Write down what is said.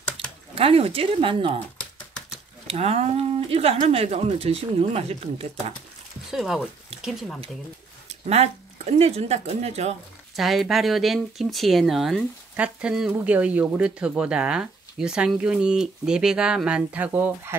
간이 어찌리 많노? 아, 이거 하나만 해도 오늘 점심 너무 맛있게 먹겠다. 수육하고 김치만 하면 되겠네. 맛 끝내준다, 끝내줘. 잘 발효된 김치에는 같은 무게의 요구르트보다 유산균이 4배가 많다고.